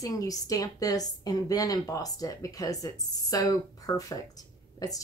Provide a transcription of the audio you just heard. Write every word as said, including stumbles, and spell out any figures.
You stamped this and then embossed it because it's so perfect. That's